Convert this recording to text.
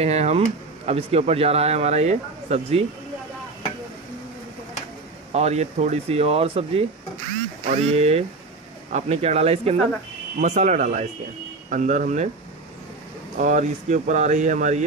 हैं हम। अब इसके ऊपर जा रहा है हमारा ये सब्ज़ी और ये थोड़ी सी और सब्ज़ी। और ये आपने क्या डाला है इसके अंदर? मसाला डाला है इसके अंदर हमने। और इसके ऊपर आ रही है हमारी।